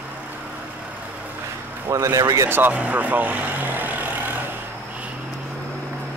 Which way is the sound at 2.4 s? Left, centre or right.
Right.